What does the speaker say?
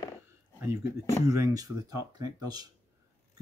And you've got the two rings for the tap connectors.